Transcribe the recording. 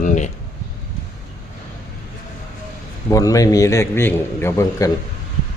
นี่ บนไม่มีเลขวิ่ง เดี๋ยวเบิ่งกัน